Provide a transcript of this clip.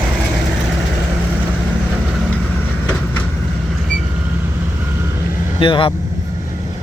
นี่แหละครับ